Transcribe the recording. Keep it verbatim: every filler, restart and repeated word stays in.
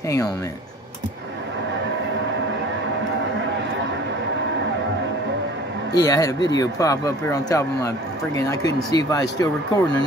Hang on a minute. Yeah, I had a video pop up here on top of my friggin', I couldn't see if I was still recording or